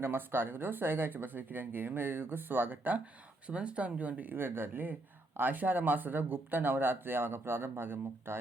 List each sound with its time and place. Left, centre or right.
0.0 s speech: right
3.5 s speech: right
4.4 s speech: right